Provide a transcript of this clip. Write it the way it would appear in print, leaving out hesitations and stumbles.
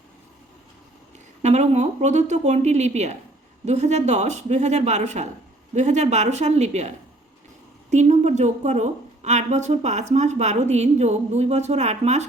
Number প্রদত্ত কোনটি lip ইয়ার? 2010, 2012 সাল, 2012 সাল লিপ ইয়ার। 3 নম্বর যোগ করো, 8 বছর 5 মাস 12 দিন যোগ 2 বছর 8 মাস।